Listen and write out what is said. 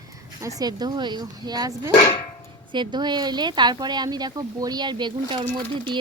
সেদ্ধ হয়ে আসবে। সেদ্ধ হয়ে এলে তারপরে আমি দেখো বড়ি আর বেগুনটা ওর মধ্যে দিয়ে।